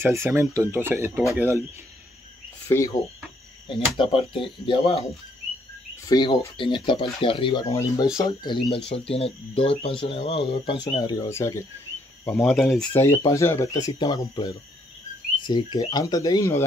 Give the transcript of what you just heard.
El cemento, entonces esto va a quedar fijo en esta parte de abajo, fijo en esta parte de arriba con el inversor. El inversor tiene dos expansiones abajo, dos expansiones arriba, o sea que vamos a tener 6 expansiones para este sistema completo. Así que antes de irnos,